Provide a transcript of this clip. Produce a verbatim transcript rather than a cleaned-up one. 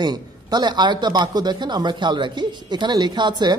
তাহলে আরেকটা বাক্য দেখেন, আমরা খেয়াল রাখি, এখানে লেখা আছে।